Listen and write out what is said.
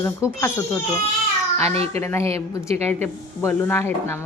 खूप हसत होतो. आणि इकडे ना हे जे काही ते बलून आहेत ना.